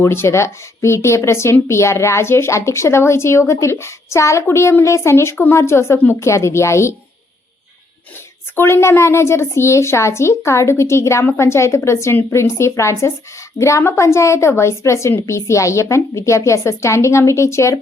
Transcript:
ഓടിച്ചത്. PTA president PR Rajesh അധ്യക്ഷത വഹിച്ച യോഗത്തിൽ Chalakudy MLA Saneesh Kumar Joseph മുഖ്യാതിഥിയായി. സ്കൂളിന്റെ manager CA Shaji, Kadukutty ഗ്രാമപഞ്ചായത്ത് പ്രസിഡന്റ് പ്രിൻസി ഫ്രാൻസിസ്, ഗ്രാമപഞ്ചായത്ത് vice president PC Ayyappan, വിദ്യാഭ്യാസ standing committee chair.